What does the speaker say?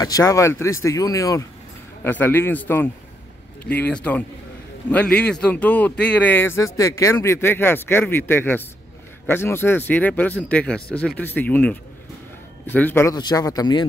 A Chava, el Triste Junior, hasta Livingston. Livingston. No es Livingston, tú, tigre, es este Kirby, Texas, Kirby, Texas. Casi no sé decir, pero es en Texas, es el Triste Junior. Y saludos para el otro Chava también.